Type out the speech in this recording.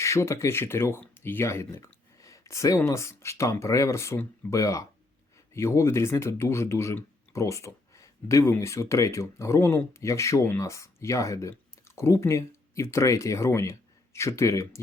Що таке чотирьохягідник? Це у нас штамп реверсу БА. Його відрізнити дуже-дуже просто. Дивимось у третю грону. Якщо у нас ягоди крупні і в третій гроні 4.